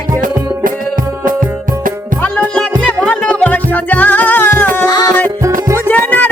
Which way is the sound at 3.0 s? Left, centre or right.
Centre.